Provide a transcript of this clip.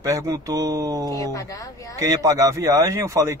Perguntou quem ia pagar a viagem. Eu falei.